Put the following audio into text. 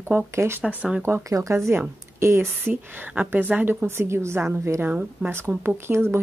Qualquer estação, em qualquer ocasião. Esse, apesar de eu conseguir usar no verão, mas com pouquinhas